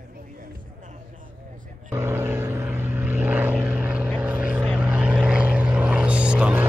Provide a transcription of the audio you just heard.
Stunning.